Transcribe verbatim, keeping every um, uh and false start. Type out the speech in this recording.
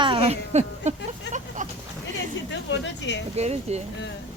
그래서 더 못 오지. 그러지. 응.